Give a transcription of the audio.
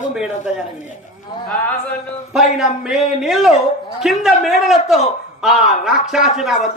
మేడలు తయారైనాయట. పైన నీళ్లు, కింద మేడలతో ఆ రాక్షసి నా వద్ద.